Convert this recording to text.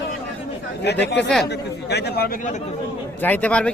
দেখতেছেন? যাইতে পারবে কিনা দেখতেছি। যাইতে পারবে।